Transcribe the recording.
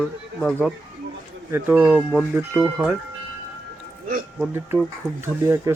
মাজত এইটো মন্দিৰটো হয়। মন্দিৰটো খুব ধুনীয়াকৈ।